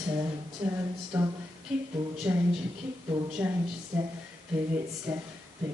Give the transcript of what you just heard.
Turn, turn, stomp, kick, ball change, kick, ball change, step, pivot, step.